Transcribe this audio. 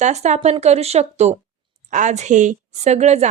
स्थापन करू शकतो. आज हे सगळं.